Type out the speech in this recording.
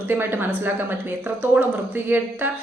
കൃത്യമായിട്ട് മനസ്സിലാക്കാൻ പറ്റും എത്രത്തോളം വൃത്തികെട്ട.